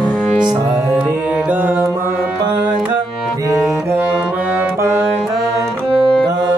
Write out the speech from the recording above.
सा रे ग म प ध रे ग म प ध।